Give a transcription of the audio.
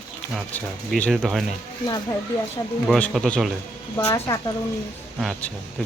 আচ্ছা, বিয়ে শাদী তো হয় নাই? না ভাই, বিয়া শাদী হয় নাই। বয়স কত চলে? বয়স 18-19। আচ্ছা, তো।